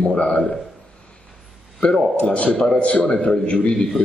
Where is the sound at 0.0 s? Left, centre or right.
Left.